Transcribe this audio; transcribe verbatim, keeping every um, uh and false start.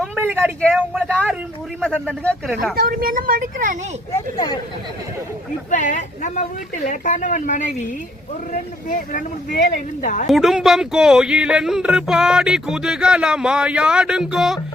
பொம்பளைக்கு அடிக்க உங்களுக்கு யாரு உரிமை தந்தன்னு கேக்குறேன். அந்த உரிமையை நம்ம எடுக்கிறானே. என்ன? இப்ப நம்ம வீட்டுல கணவன் மனைவி ஒரு ரெண்டு வே- ரெண்டு மூணு வேலை இருந்தா குடும்பம் கோயில் என்று பாடி குதூகலமாயாடுங்கோ.